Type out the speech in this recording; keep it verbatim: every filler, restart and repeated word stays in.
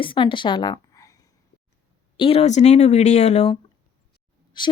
వంటశాల. ఈరోజు నేను వీడియోలో.